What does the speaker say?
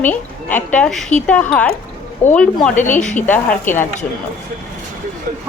একটা সীতাহার, ওল্ড মডেলের সীতাহার কেনার জন্য।